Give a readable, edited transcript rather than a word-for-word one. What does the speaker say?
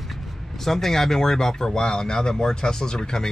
Something I've been worried about for a while, now that more Teslas are becoming